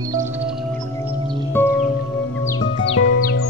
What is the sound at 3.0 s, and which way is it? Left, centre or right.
Music, left.